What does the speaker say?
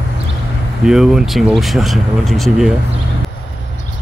बियो उनथिं बावसो आरो उनथिंसो बियो।